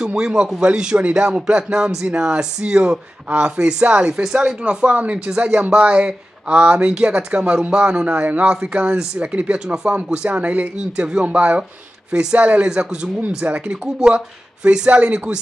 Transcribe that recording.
Muhimu wa kuvalishwa ni Diamond Platnumz na sio Faisali. Faisali tunafahamu ni mchezaji ambaye ameingia katika marumbano na Young Africans, lakini pia tunafahamu kuhusiana na ile interview ambayo Faisali aliweza kuzungumza, lakini kubwa Faisali ni.